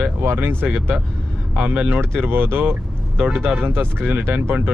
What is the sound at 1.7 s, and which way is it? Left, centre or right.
Speech, right.